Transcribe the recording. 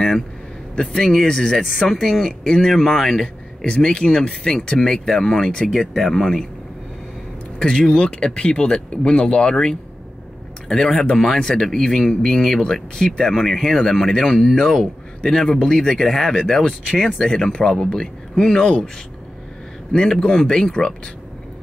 Man. The thing is that something in their mind is making them think to make that money, to get that money. Because you look at people that win the lottery, and they don't have the mindset of even being able to keep that money or handle that money. They don't know. They never believed they could have it. That was chance that hit them probably. Who knows? And they end up going bankrupt.